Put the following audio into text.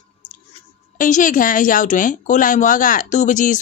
အိမ်ရှေ့ခန်းအရောက်တွင် ကိုလိုင်ဘွားကသူပကြီး။